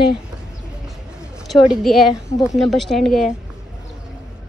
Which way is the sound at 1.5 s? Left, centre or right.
Centre.